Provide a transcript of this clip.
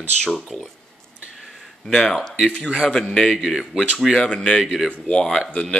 Circle it. Now, if you have a negative, which we have a negative y, the